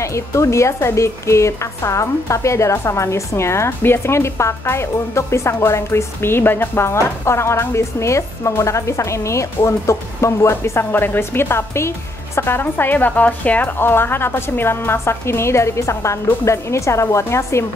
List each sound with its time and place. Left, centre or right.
0.0 s speech: left